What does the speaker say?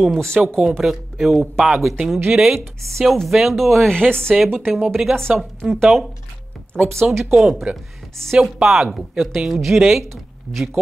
Se eu compro, eu pago e tenho um direito. Se eu vendo, eu recebo, tenho uma obrigação. Então, opção de compra. Se eu pago, eu tenho o direito de